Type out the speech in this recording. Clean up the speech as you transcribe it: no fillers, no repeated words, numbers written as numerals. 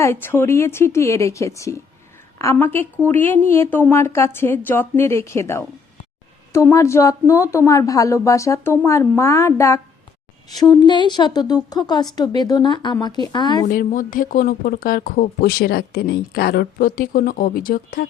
ছড়িয়ে ছিটিয়ে রেখেছি। আমাকে কুড়িয়ে নিয়ে তোমার কাছে যত্নে রেখে দাও। তোমার যত্ন, তোমার ভালোবাসা, তোমার মা ডাক শুনলেই শত দুঃখ কষ্ট বেদনা আমাকে আর মনের মধ্যে কোনো প্রকার ক্ষোভ পুষে রাখতে নেই। কারোর প্রতি কোনো অভিযোগ থাকলে।